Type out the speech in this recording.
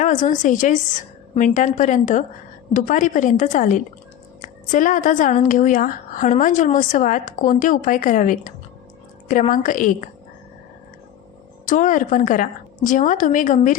वाजून 46 मिनिटांपर्यंत दुपारीपर्यंत चालेल. चला आता जाणून घेऊया हनुमान जन्मोत्सवात कोणते उपाय करावेत. क्रमांक 1, चोळ अर्पण करा. जेव्हा तुम्ही गंभीर